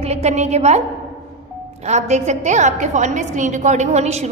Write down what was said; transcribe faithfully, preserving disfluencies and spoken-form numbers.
Click करने के बाद आप देख सकते हैं आपके फ़ोन में स्क्रीन रिकॉर्डिंग होनी शुरू।